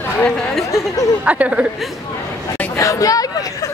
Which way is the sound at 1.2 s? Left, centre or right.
Centre.